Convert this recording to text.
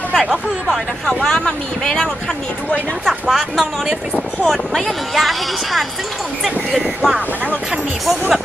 แต่ก็คือบอกเลยนะคะว่ามามีไม่นั่งรถคันนี้ด้วย เนื่องจากว่าน้องๆในออฟฟิศทุกคนไม่อนุญาตให้ดิฉันซึ่งท้อง7 เดือนกว่ามานั่งรถคันนี้เพราะพูดแบบ